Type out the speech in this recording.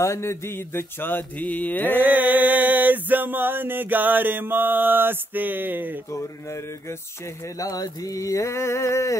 دی د چا دی۔ زمان گار ماستے۔ تور نرگس شہلا دیے۔